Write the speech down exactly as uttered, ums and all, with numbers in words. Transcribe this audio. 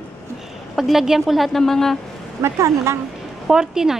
Paglagyan ko lahat ng mga Magkano lang? forty-nine.